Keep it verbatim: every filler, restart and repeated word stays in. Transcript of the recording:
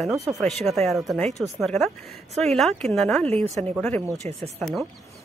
So ఫ్రెష్గా తయారవుతున్నాయి, చూస్తున్నారు కదా. సో ఇలా కిందన లీవ్స్ అన్ని కూడా రిమూవ్ చేసేస్తాను.